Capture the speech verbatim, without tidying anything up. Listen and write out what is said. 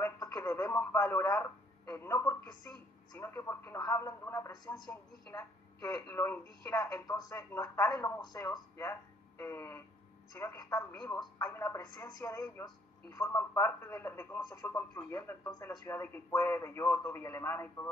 Que debemos valorar, eh, no porque sí, sino que porque nos hablan de una presencia indígena, que los indígenas entonces no están en los museos, ¿ya? Eh, sino que están vivos, hay una presencia de ellos y forman parte de, la, de cómo se fue construyendo entonces la ciudad de Quilpué, Belloto, Villa Alemana y todo.